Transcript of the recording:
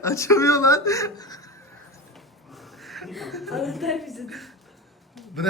Açamıyor lan. Anahtar bize. Bu.